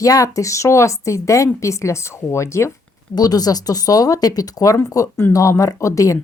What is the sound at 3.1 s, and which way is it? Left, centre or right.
A woman's voice, left.